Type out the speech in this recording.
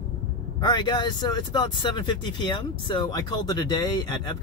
Alright guys, so it's about 7:50 p.m. So I called it a day at